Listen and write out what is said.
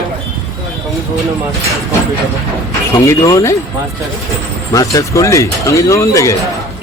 সঙ্গীত ভবনে masters complete হলো। সঙ্গীত ভবনে মাস্টার্স। মাস্টার্স করলি সঙ্গীত ভবন থেকে?